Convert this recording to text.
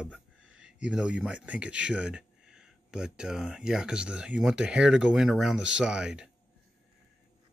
Even though you might think it should. But yeah, because you want the hair to go in around the side.